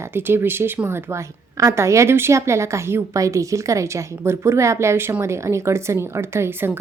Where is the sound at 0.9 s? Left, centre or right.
Right.